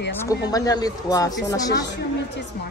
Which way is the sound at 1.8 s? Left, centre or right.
Left.